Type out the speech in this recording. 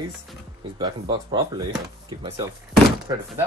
He's back in the box properly. I give myself credit for that.